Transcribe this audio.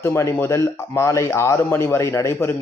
மணி முதல் மாலை 6 மணி வரை நடைபெறும்.